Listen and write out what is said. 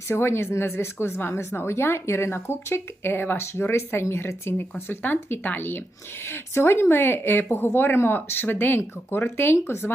Сьогодні на зв'язку з вами знову я, Ірина Купчик, ваш юрист та імміграційний консультант в Італії. Сьогодні ми поговоримо швиденько, коротенько з